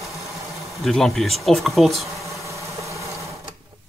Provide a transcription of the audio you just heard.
Dit lampje is of kapot.